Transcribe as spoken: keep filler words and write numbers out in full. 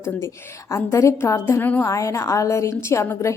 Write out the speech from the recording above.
అందరి ప్రార్థనలను ఆయన ఆలకించి అనుగ్రహి.